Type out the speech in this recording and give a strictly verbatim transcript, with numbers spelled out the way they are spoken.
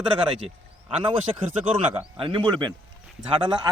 एकत्र करायचे, अनावश्यक खर्च करू नका. आणि निंबूळ पेंट झाडाला.